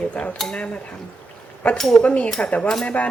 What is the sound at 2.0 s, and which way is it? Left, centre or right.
Speech, left.